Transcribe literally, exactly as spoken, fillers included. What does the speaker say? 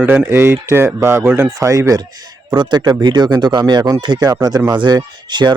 Golden eight বা golden ফাইভের প্রত্যেকটা ভিডিও কিন্তু আমি এখন থেকে আপনাদের মাঝে শেয়ার।